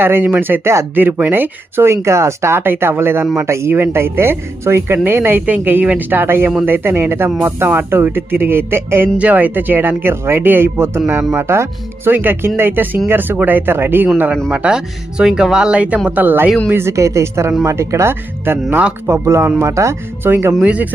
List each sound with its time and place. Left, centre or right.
0.0 s speech: right
0.9 s speech: right
5.8 s speech: centre
6.1 s speech: right
9.1 s speech: centre
14.5 s speech: centre; by 20.5 s right
20.6 s speech: centre